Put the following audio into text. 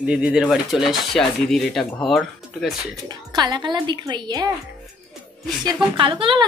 দিদিদের বাড়ি চলে এসেছি, আর দিদির এটা ঘর, ঠিক আছে। কালা কালা দিখ রही है, সেরকম কালো কালো।